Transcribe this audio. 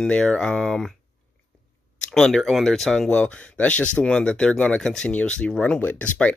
Their on their tongue. Well, that's just the one that they're going to continuously run with, despite